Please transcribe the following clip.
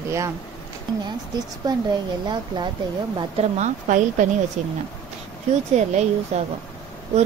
இல்லையா? நீங்கள் ஸ்டிச் பண்ணுற எல்லா கிளாத்தையும் பத்திரமா ஃபைல் பண்ணி வச்சுக்கோங்க, ஃப்யூச்சரில் யூஸ் ஆகும். ஒரு